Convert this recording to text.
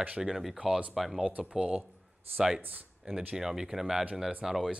Actually going to be caused by multiple sites in the genome. You can imagine that it's not always